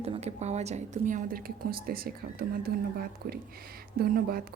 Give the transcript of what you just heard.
তোমাকে পাওয়া যায়। তুমি আমাদেরকে খুঁজতে শেখাও। তোমার ধন্যবাদ করি, ধন্যবাদ।